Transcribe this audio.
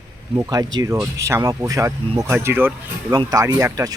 Mukherjee road, Shyamaprasad Mukherjee road, এবং তারই একটা।